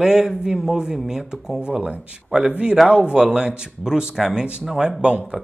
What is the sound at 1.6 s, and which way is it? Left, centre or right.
A man's voice, right.